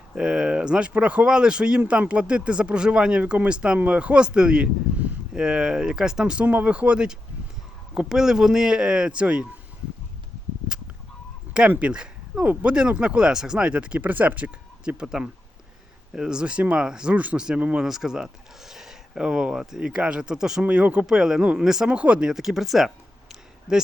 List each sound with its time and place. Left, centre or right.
0.1 s speech: centre
11.7 s speech: centre
17.8 s speech: centre
21.8 s speech: centre
22.3 s speech: centre
23.3 s a sound: centre